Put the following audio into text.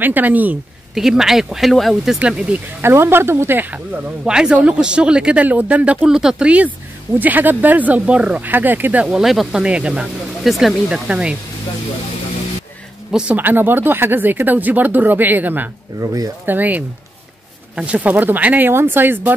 80 تجيب معاكم حلو قوي، تسلم ايديك. ألوان برده متاحة. وعايزه أقول لكم الشغل كده اللي قدام ده كله تطريز، ودي حاجات بارزة لبره، حاجة كده والله بطانيه يا جماعة. تسلم إيدك. تمام. بصوا معانا برده حاجة زي كده، ودي برده الربيع يا جماعة. الربيع. تمام. هنشوفها برده معانا، هي one size برده.